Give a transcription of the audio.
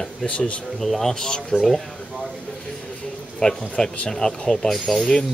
This is The Last Straw, 5.5% alcohol by volume.